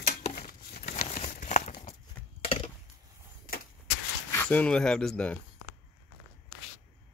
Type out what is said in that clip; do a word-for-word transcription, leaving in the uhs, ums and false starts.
Soon we'll have this done.